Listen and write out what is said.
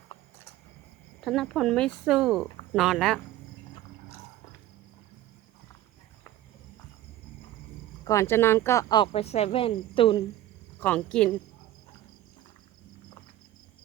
ธนพลไม่สู้นอนแล้ว ก่อนจะนอนก็ออกไปเซเว่นตุนของกิน